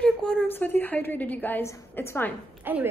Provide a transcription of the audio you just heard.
Drink water, I'm so dehydrated, you guys. It's fine. Anyway.